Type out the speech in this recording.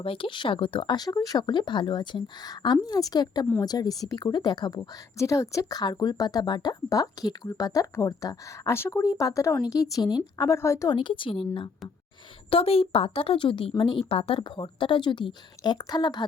সবাইকে স্বাগত। আশা করি সকলে ভালো আছেন। আমি আজকে একটা মজার রেসিপি করে দেখাবো, যেটা হচ্ছে খারকুল পাতা বাটা বা ঘেটকুল পাতার ভর্তা। আশা করি এই পাতাটা অনেকেই চেনেন, আবার হয়তো অনেকে চেনেন না। তবে এই পাতাটা যদি, মানে এই পাতার ভর্তাটা যদি এক থালা ভাত